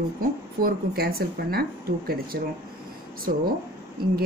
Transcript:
டூக்கும் ஃபோருக்கும் cancel பண்ணால் two கிடச்சிரும். So இங்கே.